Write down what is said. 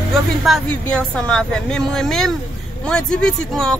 Yo vin pa viv byen ansanm avè m. Men mwen menm, mwen di pitit mwen an.